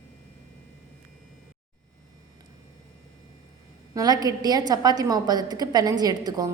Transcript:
நல்லா கெட்டியாக சப்பாத்தி மாவு பதத்துக்கு பிணைஞ்சி எடுத்துக்கோங்க.